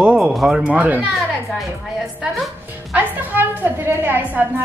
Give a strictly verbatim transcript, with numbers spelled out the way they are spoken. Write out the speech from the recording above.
Օ, հարմար է։ Ամենաարագ, այո, Հայաստանում։ Այստեղ Հարութը դրել է այս։